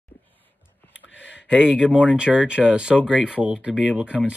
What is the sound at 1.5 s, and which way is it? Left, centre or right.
Speech, centre.